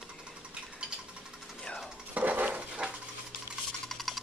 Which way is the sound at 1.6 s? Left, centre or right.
Left.